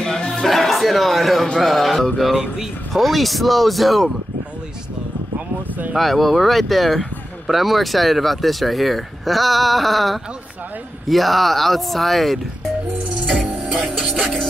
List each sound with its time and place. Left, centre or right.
0.0 s music: centre
0.3 s music: centre
1.6 s speech: centre
2.4 s speech: centre
2.9 s speech: centre
5.9 s speech: centre
13.3 s music: centre